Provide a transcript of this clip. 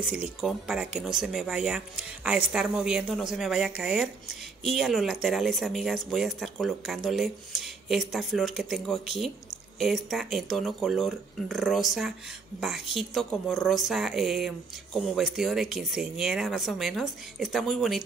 Silicón para que no se me vaya a estar moviendo, no se me vaya a caer. Y a los laterales, amigas, voy a estar colocándole esta flor que tengo aquí. Esta en tono color rosa bajito, como rosa, como vestido de quinceañera más o menos. Está muy bonito.